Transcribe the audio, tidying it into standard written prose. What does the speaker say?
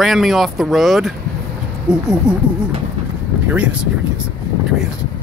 Ran me off the road. Ooh, ooh, ooh, ooh, ooh. Here he is, here he is, here he is.